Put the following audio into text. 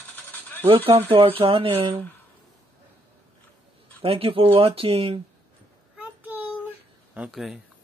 Welcome to our channel. Thank you for watching. Watching. Okay.